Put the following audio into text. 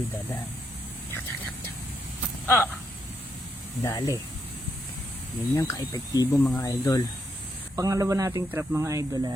Dadan. Ah! Dali. Ganyan ka-epektibo, mga idol. Pangalawa nating trap, mga idol.